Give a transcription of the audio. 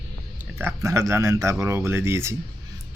এটা আপনারা জানেন, তারপরেও বলে দিয়েছি।